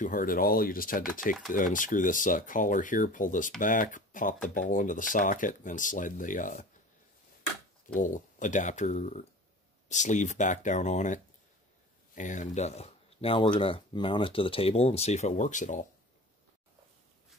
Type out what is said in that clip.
Too hard at all. You just had to take unscrew this collar here, pull this back, pop the ball into the socket, and then slide the little adapter sleeve back down on it. And now we're going to mount it to the table and see if it works at all.